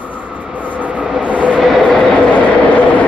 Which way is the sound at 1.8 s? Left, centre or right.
Left.